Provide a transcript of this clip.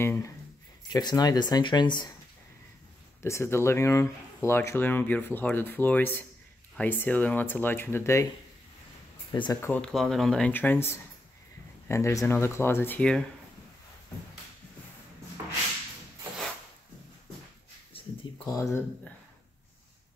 In Jackson Heights, this entrance. This is the living room, large living room, beautiful hardwood floors, high ceiling, lots of light during the day. There's a coat closet on the entrance, and there's another closet here. It's a deep closet.